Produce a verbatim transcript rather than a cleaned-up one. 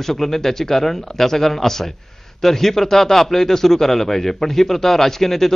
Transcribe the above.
शकलो नाही, त्याची कारण त्याचं कारण असं आहे. तर ही प्रथा आता आपल्या इथे सुरू करायला पाहिजे. पण ही प्रथा राजकीय नेते.